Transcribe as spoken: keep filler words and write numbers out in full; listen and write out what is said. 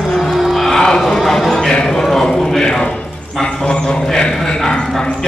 อ้าวคนเฒ่าคนแก่คนรองผู้แม่เฮามัดคอทองแทนให้นางฟัง